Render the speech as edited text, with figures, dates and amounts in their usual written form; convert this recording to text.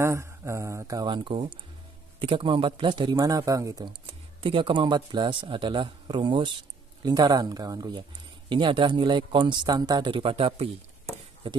Kawanku, 3,14 dari mana Bang gitu? 3,14 adalah rumus lingkaran kawanku ya. Ini adalah nilai konstanta daripada pi. Jadi